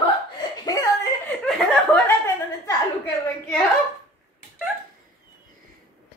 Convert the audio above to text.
इन्होंने, मैंने बोला था इन्होंने चालू कर रखी है।